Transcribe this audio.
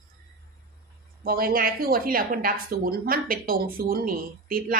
บอกง่ายๆ คืองวดที่แล้วเพิ่นดับ 0 มันไปตรง 0 นี่ ติด